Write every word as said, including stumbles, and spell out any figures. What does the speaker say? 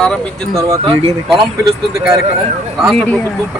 ప్రారంభించిన తర్వాత పొలం పిలుస్తుంది కార్యక్రమం రాష్ట్ర ప్రభుత్వం.